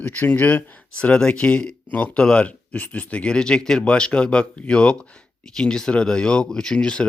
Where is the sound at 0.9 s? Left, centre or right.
Centre.